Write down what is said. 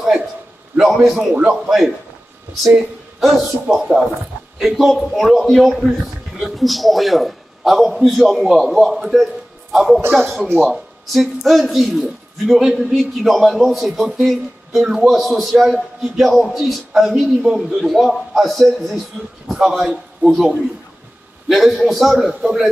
Retraite, leur maison, leurs prêts. C'est insupportable. Et quand on leur dit en plus qu'ils ne toucheront rien avant plusieurs mois, voire peut-être avant 4 mois, c'est indigne d'une République qui normalement s'est dotée de lois sociales qui garantissent un minimum de droits à celles et ceux qui travaillent aujourd'hui. Les responsables, comme l'a